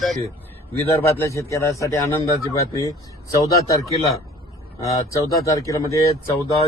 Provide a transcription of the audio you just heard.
विदर्भातल्या शेतकऱ्यासाठी आनंदाची बातमी. 14 तारखेला, 14 तारखेला म्हणजे 14.